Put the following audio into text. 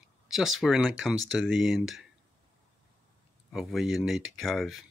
Just when it comes to the end of where you need to cove.